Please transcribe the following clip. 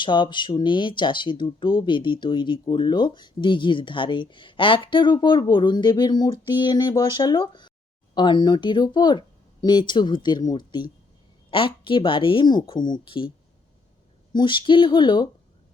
সব শুনে চাষি দুটো বেদি তৈরি করলো দিঘির ধারে। একটার উপর বরুণদেবের মূর্তি এনে বসালো, অন্যটির উপর মেছোভূতের মূর্তি, এক্কেবারে মুখোমুখি। মুশকিল হলো।